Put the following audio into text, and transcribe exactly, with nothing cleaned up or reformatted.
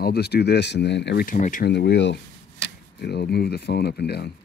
I'll just do this, and then every time I turn the wheel, it'll move the phone up and down.